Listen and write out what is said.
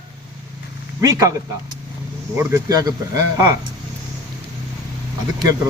Weak ಆಗುತ್ತಾ? Road ಗಟ್ಟಿ ಆಗುತ್ತೆ. ಅದಕ್ಕೆ ಹೇಳ್ತಾರೆ.